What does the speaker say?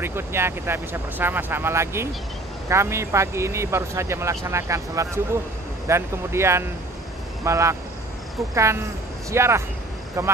Berikutnya kita bisa bersama-sama lagi. Kami pagi ini baru saja melaksanakan sholat subuh dan kemudian melakukan ziarah ke.